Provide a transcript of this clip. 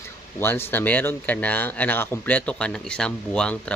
Once na meron ka na, nakakumpleto ka ng isang buwang trabaho.